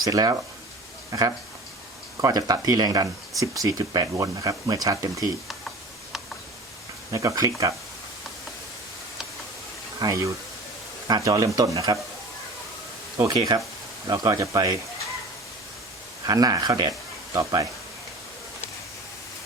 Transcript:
เสร็จแล้ว นะครับ ก็จะตัดที่แรงดัน 14.8 โวลต์นะครับ เมื่อชาร์จเต็มที่ แล้วก็คลิกกลับ ให้อยู่ หน้าจอเริ่มต้นนะครับ โอเคครับ เราก็จะไป หันหน้าเข้าแดดต่อไป